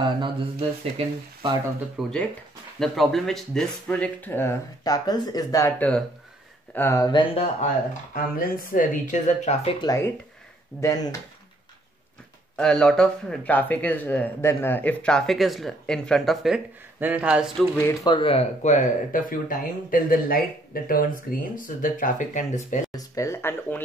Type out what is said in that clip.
Now this is the second part of the project. The problem which this project tackles is that when the ambulance reaches a traffic light, then a lot of traffic is if traffic is in front of it, then it has to wait for quite a few time till the light turns green, so the traffic can dispel, and only.